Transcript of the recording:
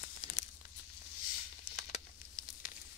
(no speech)